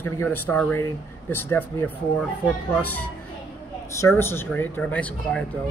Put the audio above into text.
Going to give it a star rating. This is definitely a 4, 4 plus. Service is great. They're nice and quiet though.